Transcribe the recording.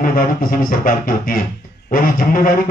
जिम्मेदारी किसी भी सरकार की होती है और इस जिम्मेदारी को।